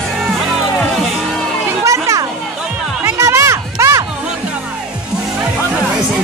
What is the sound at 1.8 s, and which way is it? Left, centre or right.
Children playing, right.